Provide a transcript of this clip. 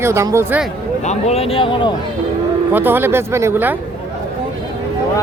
কেউ দাম বলছে? দাম বলেনি এখনো। কত হলে বেচবেন এগুলা?